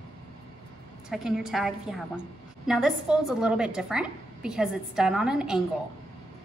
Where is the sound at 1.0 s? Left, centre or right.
Centre.